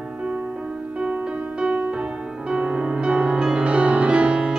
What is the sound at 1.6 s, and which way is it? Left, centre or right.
Music, right.